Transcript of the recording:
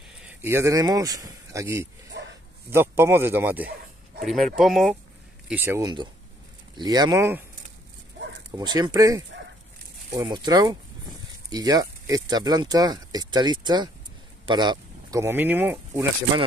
Y ya tenemos aquí dos pomos de tomate. Primer pomo y segundo. Liamos, como siempre, os he mostrado. Y ya esta planta está lista para como mínimo una semana.